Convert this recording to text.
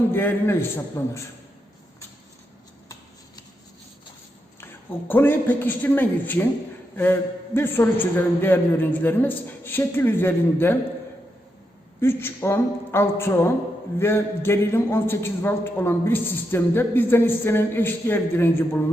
Değerine hesaplanır. Konuyu pekiştirmek için bir soru çözelim değerli öğrencilerimiz. Şekil üzerinde 3 ohm, 6 ohm ve gerilim 18 volt olan bir sistemde bizden istenen eşdeğer direnci bulunur.